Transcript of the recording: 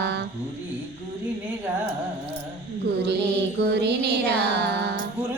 గురి గురినిరా. గురి గురినిరా. గురు.